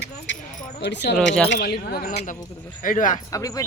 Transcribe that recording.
ரோஜா. மல்லிகைப்பூ பார்க்கணும்னா அந்த பூக்குது. அப்படி போய்.